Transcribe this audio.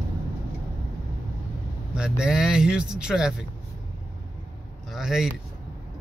Now, damn Houston traffic. I hate it.